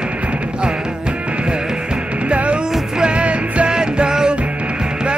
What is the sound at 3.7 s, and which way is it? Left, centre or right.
Music, right.